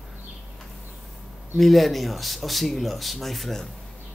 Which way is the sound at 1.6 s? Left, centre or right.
Centre.